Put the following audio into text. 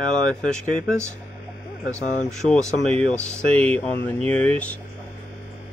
Hello Fishkeepers. As I'm sure some of you will see on the news,